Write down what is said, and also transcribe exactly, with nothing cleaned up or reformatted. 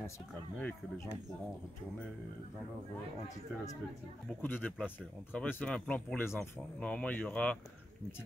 Se calmer et que les gens pourront retourner dans leur entité respective. Beaucoup de déplacés. On travaille sur un plan pour les enfants. Normalement, il y aura une petite